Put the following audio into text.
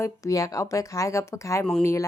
เปียกเอาไปขายก็ไปขายหม้องนี้ล่ะ.